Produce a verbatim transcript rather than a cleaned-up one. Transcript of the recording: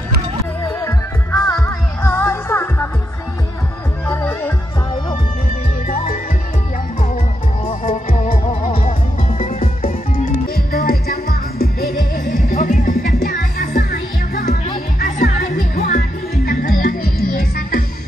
อายเอ้ยสั่งมามีสี สายลมดีๆน้องนี้ยังคอย ด้วยจังหวะดีๆจับใจอาศัยเอวก็มีอาศัยที่ขวาที่จังละกีสตัง